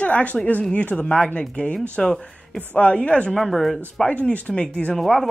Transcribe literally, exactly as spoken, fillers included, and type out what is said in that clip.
Actually isn't new to the magnet game, so if uh, you guys remember, Spigen used to make these, and a lot of